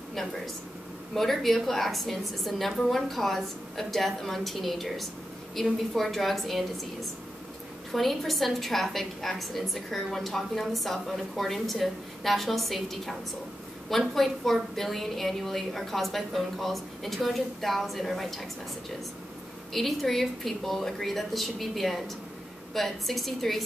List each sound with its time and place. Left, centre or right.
1.1 s a woman's voice: centre
7.9 s a woman's voice: centre
19.7 s a woman's voice: centre